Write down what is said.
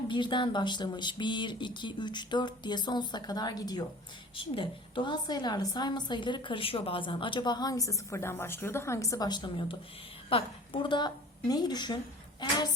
Birden başlamış. 1, 2, 3, 4 diye sonsuza kadar gidiyor. Şimdi doğal sayılarla sayma sayıları karışıyor bazen. Acaba hangisi sıfırdan başlıyordu, hangisi başlamıyordu? Bak burada neyi düşün? Eğer